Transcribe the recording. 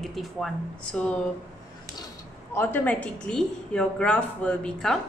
Negative 1. So automatically your graph will become